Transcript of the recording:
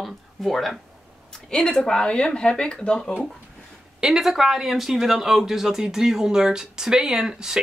Worden. In dit aquarium heb ik dan ook. In dit aquarium zien we dan ook dus dat hij 372